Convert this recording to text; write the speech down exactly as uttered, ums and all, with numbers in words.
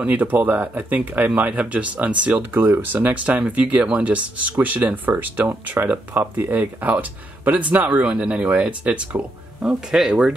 Need to pull that. I think I might have just unsealed glue. So next time if you get one, just squish it in first. Don't try to pop the egg out. But it's not ruined in any way. It's, it's cool. Okay, we're